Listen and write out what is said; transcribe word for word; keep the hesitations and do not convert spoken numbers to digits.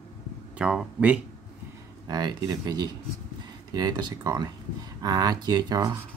cho B. Đấy, thì được cái gì? Thì đây ta sẽ có này, A chia cho.